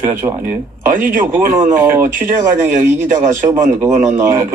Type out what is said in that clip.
줘야죠, 아니에요? 아니죠. 그거는 취재 과정에 이 기자가 쓰면 그거는.